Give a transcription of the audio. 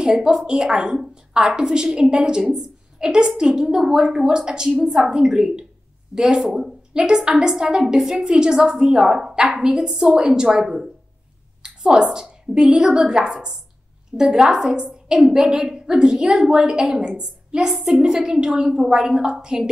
Help of AI, artificial intelligence, it is taking the world towards achieving something great. Therefore, let us understand the different features of VR that make it so enjoyable. First, believable graphics. The graphics embedded with real-world elements play a significant role in providing an authentic